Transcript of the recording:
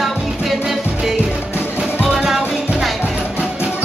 We finish playing, all our we climbing.